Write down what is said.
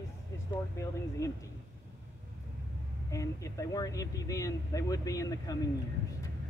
Historic buildings empty. And if they weren't empty then, they would be in the coming years.